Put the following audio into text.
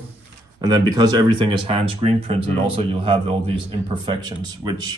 And then because everything is hand screen printed, also you'll have all these imperfections, which